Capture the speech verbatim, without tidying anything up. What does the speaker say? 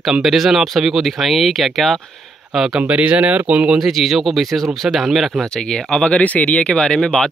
Comparison आप सभी को दिखाएंगे क्या क्या कंपैरिजन है और कौन कौन सी चीज़ों को विशेष रूप से ध्यान में रखना चाहिए। अब अगर इस एरिया के बारे में बात।